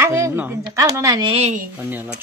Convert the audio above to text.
Qab no na ne. Niam los.